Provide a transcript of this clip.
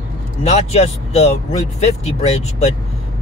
Not just the Route 50 bridge, but